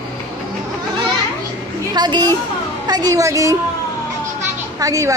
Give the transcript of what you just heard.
Huggy, Huggy Wuggy. Huggy Wuggy.